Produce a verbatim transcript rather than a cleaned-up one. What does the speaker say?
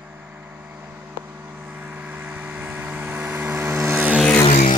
(no speech)